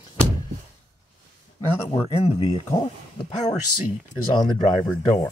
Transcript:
Now that we're in the vehicle, the power seat is on the driver door.